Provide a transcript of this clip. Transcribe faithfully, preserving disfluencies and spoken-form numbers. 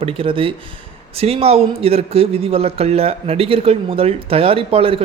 படுகிறது. சினிமாவும் இதற்கு விதிவிலக்கல்ல. நடிகர்கள் முதல் தயாரிப்பாளர்கள்.